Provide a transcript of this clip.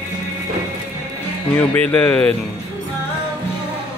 New Balance.